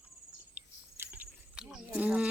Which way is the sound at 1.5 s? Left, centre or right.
Centre.